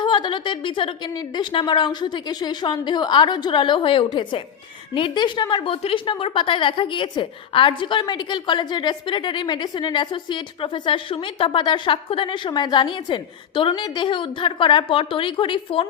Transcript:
আদালতের বিচারকের নির্দেশনামার অংশ থেকে সেই সন্দেহ আরও জোরালো হয়ে উঠেছে। নির্দেশনামার 32 নম্বর পাতায় দেখা গিয়েছে, আরজিকর মেডিকেল কলেজের রেসপিরেটরি মেডিসিনের অ্যাসোসিয়েট প্রফেসর সুমিত তপাদার সাক্ষ্যদানের সময় জানিয়েছেন, তরুণীর দেহ উদ্ধার করার পর তড়িঘড়ি ফোন